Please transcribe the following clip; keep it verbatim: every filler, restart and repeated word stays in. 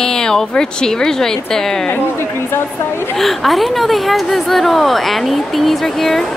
And overachievers right it's there. ninety degrees outside. I didn't know they had these little Annie thingies right here.